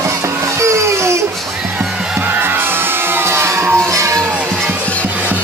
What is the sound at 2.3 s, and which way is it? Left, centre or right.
Music, right.